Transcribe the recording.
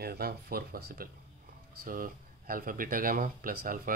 இதுதான் four possible. So alpha beta gamma plus alpha.